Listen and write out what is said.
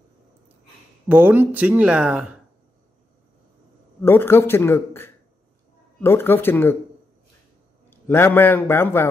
4 chính là đốt gốc chân ngực. Đốt gốc chân ngực. Lá mang bám vào.